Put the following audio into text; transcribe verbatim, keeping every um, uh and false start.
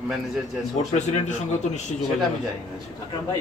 Manager যে আছে board প্রেসিডেন্টের সঙ্গে তো নিশ্চয়ই যোগাযোগ আছে। সেটা আমি জানি না সেটা।